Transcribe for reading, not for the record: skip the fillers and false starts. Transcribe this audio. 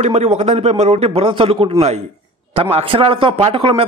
మరి ఒకదానిపై మరొకటి బురద చల్లుకుంటున్నాయి. తమ అక్షరాలతో పాఠకుల మీద.